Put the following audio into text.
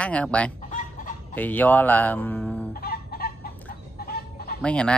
Nha các bạn. Thì do là mấy ngày nay.